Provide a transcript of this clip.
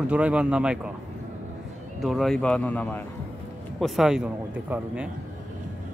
ドライバーの名前か。ドライバーの名前。これサイドのデカールね。